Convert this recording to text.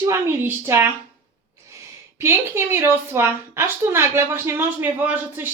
Mi liścia. Pięknie mi rosła, aż tu nagle właśnie mąż mnie woła, że coś